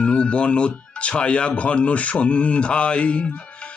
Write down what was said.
বনচ্ছায়া ঘন সন্ধ্যায়।